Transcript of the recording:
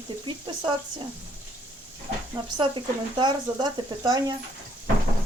Підписатися, написати коментар, задати питання.